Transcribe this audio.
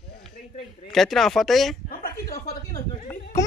Quer tirar uma foto aí? Vamos pra aqui, tirar uma foto aqui, nós. Como